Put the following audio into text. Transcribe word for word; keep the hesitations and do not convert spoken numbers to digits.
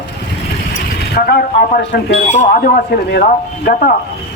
Kagar operation పేరుతో ఆదివాసీల మీద గత.